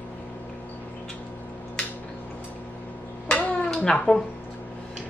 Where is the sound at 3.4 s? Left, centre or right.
Left.